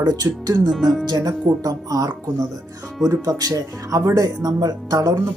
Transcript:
അവിടെ ചുറ്റും നിന്ന് ജനക്കൂട്ടം ആർക്കുന്നത്. ഒരു പക്ഷേ അവിടെ നമ്മൾ തളർന്നു.